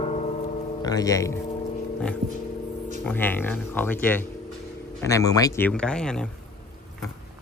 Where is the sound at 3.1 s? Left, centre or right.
Centre.